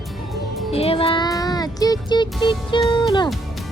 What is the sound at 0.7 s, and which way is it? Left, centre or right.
Music, centre.